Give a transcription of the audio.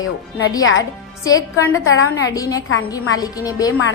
નડિયાદ શેખકંડ તળાવને અડીને ખાનગી માલિકીની બે માળ.